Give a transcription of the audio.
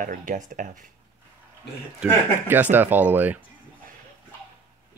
Or guest F. Dude, guest F all the way.